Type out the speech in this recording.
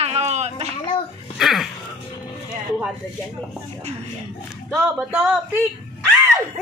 Oh. 200 yan. To, bato, pick!